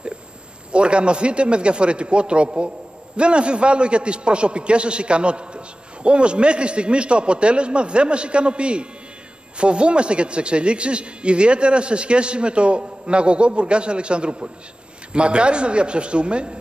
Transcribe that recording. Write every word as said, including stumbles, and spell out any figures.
Οργανωθείτε με διαφορετικό τρόπο. Δεν αμφιβάλλω για τις προσωπικές σας ικανότητες. Όμως μέχρι στιγμής το αποτέλεσμα δεν μας ικανοποιεί. Φοβούμαστε για τις εξελίξεις, ιδιαίτερα σε σχέση με τον αγωγό Μπουργκάς Αλεξανδρούπολης. Μακάρι να διαψευστούμε.